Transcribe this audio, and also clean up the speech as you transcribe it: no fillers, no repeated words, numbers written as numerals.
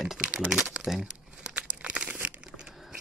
Into the bloody thing.